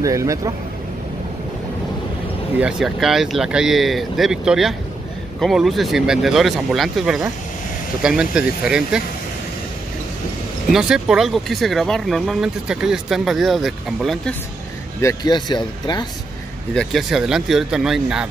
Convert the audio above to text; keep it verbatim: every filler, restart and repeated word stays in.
Del metro. Y hacia acá es la calle de Victoria. Como luce sin vendedores ambulantes, ¿verdad? Totalmente diferente. No sé, por algo quise grabar. Normalmente esta calle está invadida de ambulantes. De aquí hacia atrás y de aquí hacia adelante. Y ahorita no hay nada.